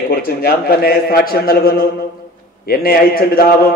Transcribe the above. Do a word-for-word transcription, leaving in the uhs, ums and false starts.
കുറിച്ച് ഞാൻ തന്നെ സാക്ഷ്യം നൽകുന്നു. എന്നെ അയച്ച പിതാവും.